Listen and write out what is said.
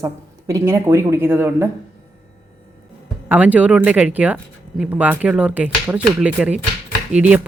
ഇവരിങ്ങനെ കോരി കുടിക്കുന്നത് കൊണ്ട്. അവൻ ചോറ് കൊണ്ടേ കഴിക്കുക. ഇനിയിപ്പം ബാക്കിയുള്ളവർക്കേ കുറച്ച് ഉള്ളിക്കറിയും ഇടിയപ്പം.